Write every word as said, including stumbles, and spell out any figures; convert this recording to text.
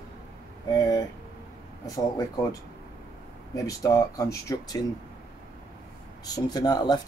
Uh, I thought we could maybe start constructing something out of left.